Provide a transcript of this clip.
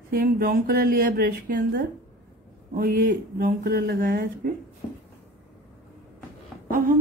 Same brown colour लिया है brush के अंदर और ये ब्राउन कलर लगाया है इस पर। अब हम